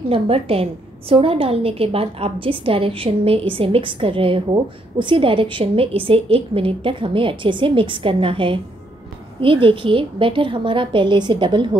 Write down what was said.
Number 10, soda डालने के बाद आप जिस डायरेक्शन में इसे मिक्स कर रहे हो उसी डायरेक्शन में इसे 1 मिनट तक हमें अच्छे से मिक्स करना है। ये देखिए, बैटर हमारा पहले से डबल हो।